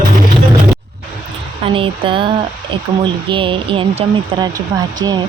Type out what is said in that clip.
आणि इथं एक मुलगी आहे, यांच्या मित्राची भाची आहे.